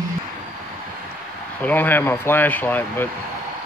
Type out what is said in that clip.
So I don't have my flashlight, but